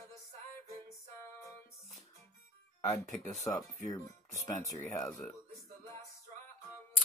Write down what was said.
I'd pick this up if your dispensary has it.